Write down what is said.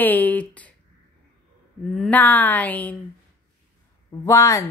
8, 9, 1.